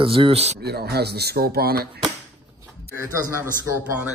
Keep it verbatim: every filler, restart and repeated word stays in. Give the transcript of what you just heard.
The Zeus, you know, has the scope on it. It doesn't have a scope on it.